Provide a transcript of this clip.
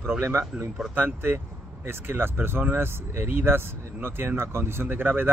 Problema. Lo importante es que las personas heridas no tienen una condición de gravedad.